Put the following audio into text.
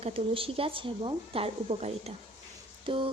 তুলসী গাছ এবং তার উপকারিতা। তো।